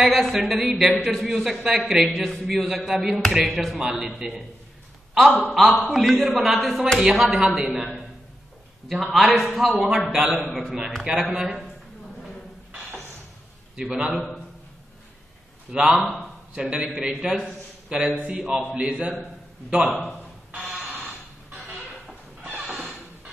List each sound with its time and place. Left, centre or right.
0.0 s a man's voice: centre
13.7 s a man's voice: centre
14.1 s a man's voice: centre
15.7 s a man's voice: centre
16.0 s a man's voice: centre
16.5 s a man's voice: centre
20.5 s telephone: centre